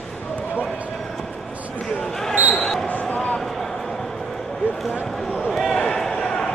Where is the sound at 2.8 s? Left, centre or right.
Left.